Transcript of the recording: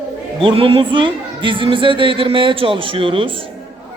Burnumuzu dizimize değdirmeye çalışıyoruz.